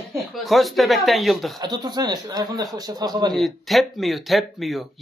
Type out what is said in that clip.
Köstebekten yıldık. Tutursana şu ayağında şu farkı var ya. Tepmiyor, tepmiyor.